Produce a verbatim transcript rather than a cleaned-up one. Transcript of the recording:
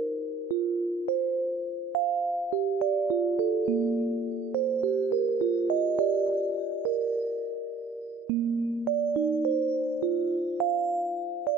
(no speech)